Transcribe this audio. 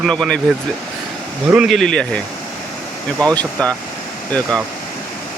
पूर्णपणे भरून गेलेली आहे. तुम्ही पाहू शकता हे का.